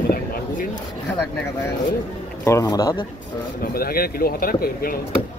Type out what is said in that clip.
9000ක් නෑ කතා කරන්නේ. කොර 9000ද? 9000 කියන්නේ කිලෝ 4ක් වගේ රුපියල්.